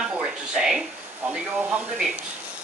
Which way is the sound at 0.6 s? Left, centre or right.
Centre.